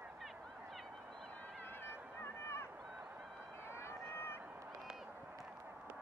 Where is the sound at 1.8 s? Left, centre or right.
Left.